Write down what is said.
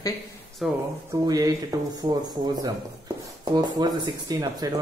Okay, so 2 8 2 4 4 4 4 16 upside.